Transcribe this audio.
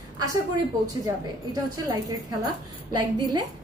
আশা করি পৌঁছে যাবে। এটা হচ্ছে লাইকের খেলা, লাইক দিলে।